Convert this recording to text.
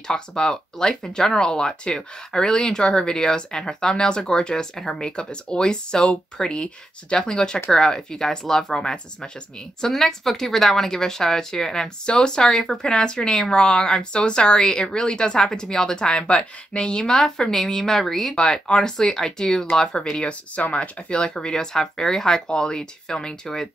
Talks about life in general a lot too. I really enjoy her videos, and her thumbnails are gorgeous, and her makeup is always so pretty. So definitely go check her out if you guys love romance as much as me. So the next booktuber that I want to give a shout out to, and I'm so sorry if I pronounce your name wrong, I'm so sorry, it really does happen to me all the time, but Naima from Naima Read. But honestly, I do love her videos so much. I feel like her videos have very high quality to filming to it.